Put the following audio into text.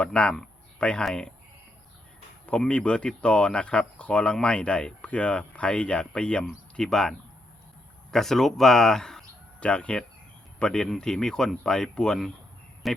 ดน้ำไปให้ ผมมีเบอร์ติดต่อนะครับ ขอหลังไมค์ได้เพื่อไผอยากไปเยี่ยมที่บ้าน ก็สรุปว่า จากเหตุ ประเด็นที่มีคนไปป่วน ใน